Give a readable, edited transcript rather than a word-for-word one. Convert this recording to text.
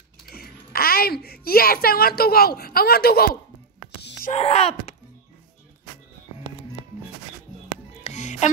Yes, I want to go! I want to go! Shut up!